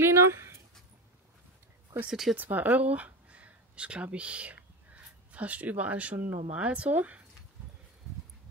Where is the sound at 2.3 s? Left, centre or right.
Right.